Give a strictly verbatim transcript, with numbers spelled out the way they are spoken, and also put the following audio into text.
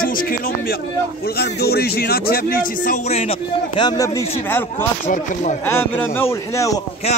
جوج كيلو مية والغرب d'origine. هات يا بنيتي صوري هنا كاملة بنيتي بحال هكا. تبارك الله. عامرة ما والحلاوه.